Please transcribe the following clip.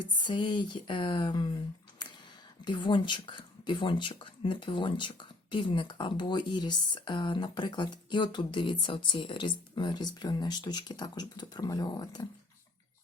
Цей півончик, не півончик, півник або іріс, наприклад. І отут, дивіться, оці різьблені штучки також буду промальовувати.